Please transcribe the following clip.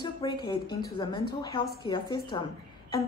Integrated into the mental health care system and